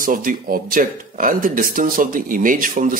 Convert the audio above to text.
Of the object and the distance of the image from the